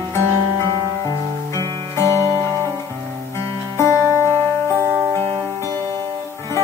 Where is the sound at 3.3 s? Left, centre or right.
Left.